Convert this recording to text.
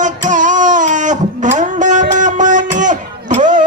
ಗಂಡನ ಮನೆ.